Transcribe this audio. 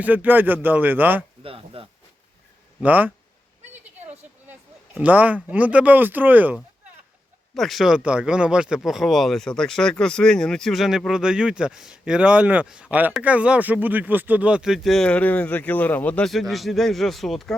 75 віддали, да? Да. Да? Мені тільки гроші принесли. Да? Ну тебе устроїло. Так що так, воно, бачите, поховалися. Так що як свині, ну ці вже не продаються. І реально, а я казав, що будуть по 120 гривень за кілограм. От на сьогоднішній день вже сотка.